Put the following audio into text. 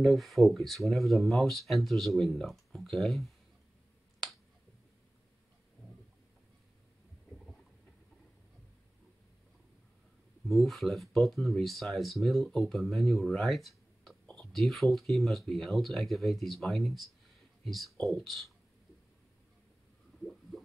Focus whenever the mouse enters a window. Okay. Move left button, resize middle, open menu right. The default key must be held to activate these bindings is Alt.